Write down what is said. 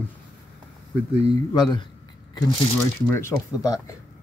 With the rudder configuration where it's off the back.